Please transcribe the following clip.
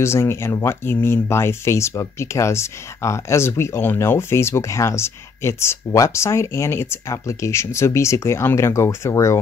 Using and what you mean by Facebook, because as we all know, Facebook has its website and its application. So basically, I'm gonna go through.